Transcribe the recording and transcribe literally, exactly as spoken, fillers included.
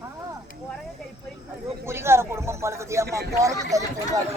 ஐயோ, குடிகார குடும்பம் பழுகுது அம்மா. குரங்கு கறி சொல்றாங்க.